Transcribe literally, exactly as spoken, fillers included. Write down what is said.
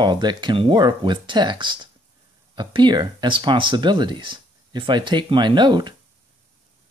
That can work with text appear as possibilities. If I take my note,